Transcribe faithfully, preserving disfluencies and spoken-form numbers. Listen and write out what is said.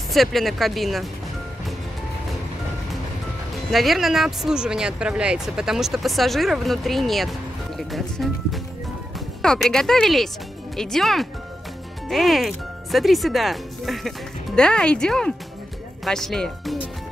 Сцеплена кабина. Наверное, на обслуживание отправляется, потому что пассажиров внутри нет. Делегация. Что, приготовились? Идем? Эй, смотри сюда. Да, идем. Пошли.